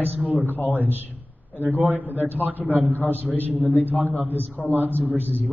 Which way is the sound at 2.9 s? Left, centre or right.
Left.